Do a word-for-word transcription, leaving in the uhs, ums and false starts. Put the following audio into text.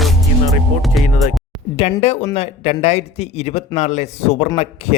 ഇന്ന് റിപ്പോർട്ട് ചെയ്യുന്നത്. രണ്ട് ഒന്ന് രണ്ടായിരത്തി ഇരുപത്തിനാലിലെ സുവർണ.